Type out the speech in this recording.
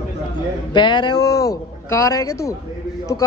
पैर है वो, कार है क्या तू?